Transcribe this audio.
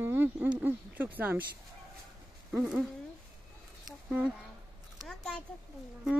Çok güzelmiş. Çok güzel. Ama gerçek bunlar.